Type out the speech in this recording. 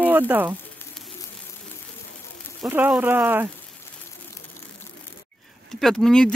Годом! Ура, ура! Ребят, мы не